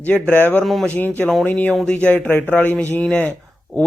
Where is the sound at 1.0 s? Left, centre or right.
Left.